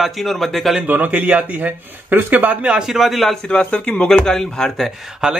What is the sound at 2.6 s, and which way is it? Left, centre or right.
Speech, centre.